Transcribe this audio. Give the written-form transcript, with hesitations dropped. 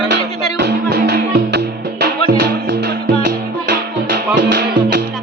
तरी.